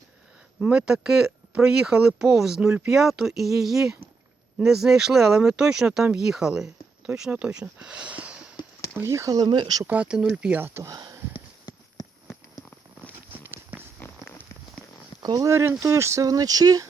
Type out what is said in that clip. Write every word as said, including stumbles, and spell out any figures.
Ми таки проїхали повз нуль п'ять і її не знайшли, але ми точно там їхали. Точно, точно. Поїхали ми шукати нуль п'ять. Коли орієнтуєшся вночі,